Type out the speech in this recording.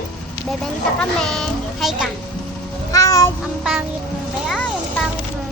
Bebenta kami. Hi ka. Hi! Ang pangit mo ba? Ay, ang pangit mo.